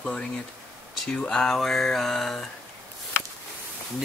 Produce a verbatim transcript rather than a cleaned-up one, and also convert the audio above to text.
Uploading it to our uh,